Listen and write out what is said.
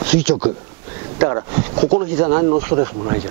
垂直。だから、ここの膝何のストレスもないじゃ